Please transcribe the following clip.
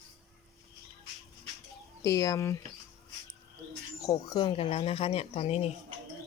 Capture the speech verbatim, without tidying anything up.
เตรียม โขลกเครื่องกันแล้วนะคะเนี่ยตอนนี้นี่